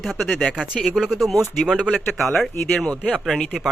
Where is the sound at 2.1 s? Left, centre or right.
Centre.